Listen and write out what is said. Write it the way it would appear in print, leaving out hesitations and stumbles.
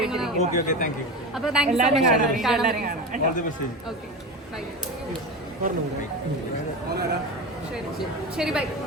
Okay, thank you. അപ്പൊ thank you so much. എല്ലാവരും കാണാം. All the best. Okay, bye. ശരി ശരി, ബൈ.